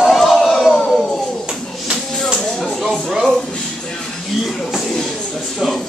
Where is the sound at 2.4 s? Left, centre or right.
Centre.